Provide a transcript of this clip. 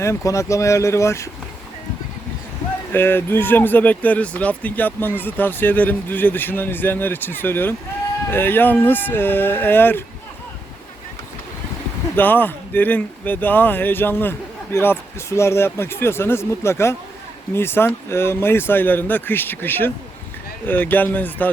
Hem konaklama yerleri var. Düzce'mize bekleriz. Rafting yapmanızı tavsiye ederim. Düzce dışından izleyenler için söylüyorum. Yalnız eğer daha derin ve daha heyecanlı bir raft sularda yapmak istiyorsanız mutlaka Nisan, Mayıs aylarında kış çıkışı gelmenizi tavsiye